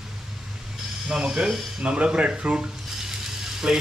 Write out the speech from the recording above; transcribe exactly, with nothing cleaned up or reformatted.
നമുക്ക് നമ്മുടെ bread fruit.